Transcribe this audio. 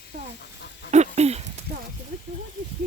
Так, на сьогоднішній